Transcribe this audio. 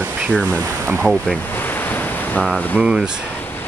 Pyramid, I'm hoping. The moon's